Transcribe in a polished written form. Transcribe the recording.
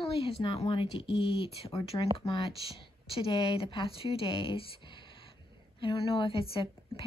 Has not wanted to eat or drink much today, the past few days. I don't know if it's a